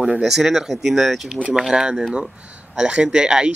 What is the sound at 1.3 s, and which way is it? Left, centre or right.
Speech, centre.